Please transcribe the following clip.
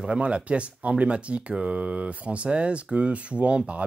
Vraiment la pièce emblématique française que souvent par